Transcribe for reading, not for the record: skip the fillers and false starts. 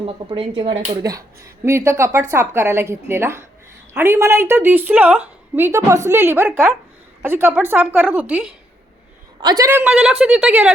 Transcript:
मग कपड्यांची घड्या करू द्या. मी इथं कपाट साफ करायला घेतलेला आणि मला इथं दिसलं. मी इथं बसलेली बरं का, अशी कपाट साफ करत होती, अचानक माझं लक्ष तिथं गेलं.